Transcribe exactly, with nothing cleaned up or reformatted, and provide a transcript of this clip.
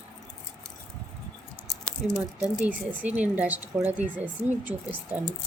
ఇవి మొత్తం తీసేసి నేను డస్ట్ కూడా తీసేసి మీకు చూపిస్తాను.